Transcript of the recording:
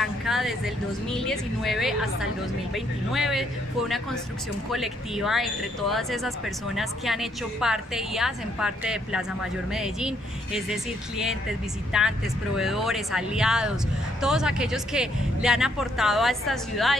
Arranca desde el 2019 hasta el 2029. Fue una construcción colectiva entre todas esas personas que han hecho parte y hacen parte de Plaza Mayor Medellín, es decir, clientes, visitantes, proveedores, aliados, todos aquellos que le han aportado a esta ciudad.